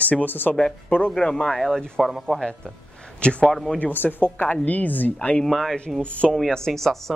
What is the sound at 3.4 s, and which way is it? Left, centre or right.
Speech, centre.